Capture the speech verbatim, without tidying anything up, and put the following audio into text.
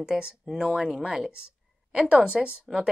No animales. Entonces, no.